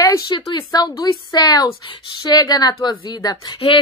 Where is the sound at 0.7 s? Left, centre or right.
Left.